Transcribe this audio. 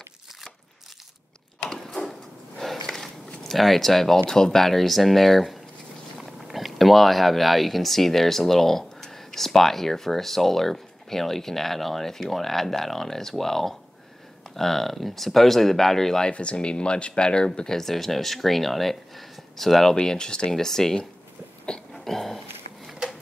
All right, so I have all 12 batteries in there. And while I have it out, you can see there's a little spot here for a solar panel you can add on if you want to add that on as well. Supposedly the battery life is going to be much better because there's no screen on it. So that'll be interesting to see.